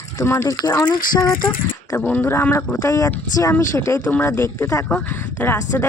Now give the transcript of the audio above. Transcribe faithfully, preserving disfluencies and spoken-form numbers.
তোমাদেরকে অনেক স্বাগত। তা বন্ধুরা, আমরা কোথায় যাচ্ছি আমি সেটাই তোমরা দেখতে থাকো। তা রাস্তা।